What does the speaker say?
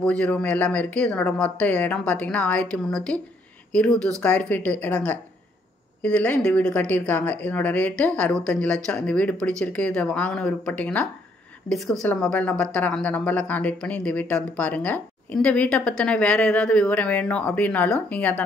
பூஜை ரூம் எல்லாமே இருக்குது. இதனோட மொத்த இடம் பார்த்திங்கன்னா 1320 ஸ்கொயர் ஃபீட்டு இடங்க. இதில் இந்த வீடு கட்டியிருக்காங்க. இதனோட ரேட்டு 65 லட்சம். இந்த வீடு பிடிச்சிருக்கு, இதை வாங்கணும் விருப்பப்பட்டீங்கன்னா டிஸ்கிரிப்ஷனில் மொபைல் நம்பர் தரேன். அந்த நம்பரில் கான்டாக்ட் பண்ணி இந்த வீட்டை வந்து பாருங்கள். இந்த வீட்டை பற்றின வேறு ஏதாவது விவரம் வேணும் அப்படின்னாலும் நீங்கள் அந்த